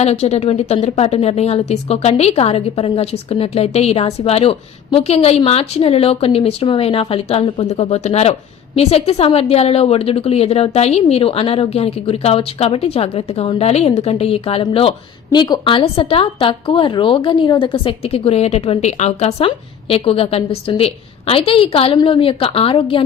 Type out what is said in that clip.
వచ్చేటటువంటి తొందరపాటు నిర్ణయాలు తీసుకోకండి. ఇక ఆరోగ్యపరంగా చూసుకున్నట్లయితే ఈ రాశి వారు ముఖ్యంగా ఈ మార్చి నెలలో కొన్ని మిశ్రమమైన ఫలితాలను పొందుకోబోతున్నారు. మీ శక్తి సామర్థ్యాలలో ఒడిదుడుకులు ఎదురవుతాయి. మీరు అనారోగ్యానికి గురి కావచ్చు కాబట్టి జాగ్రత్తగా ఉండాలి. ఎందుకంటే ఈ కాలంలో మీకు అలసట, తక్కువ రోగ నిరోధక శక్తికి గురయ్యేటటువంటి అవకాశం ఎక్కువగా కనిపిస్తుంది. అయితే ఈ కాలంలో మీ యొక్క ఆరోగ్యాన్ని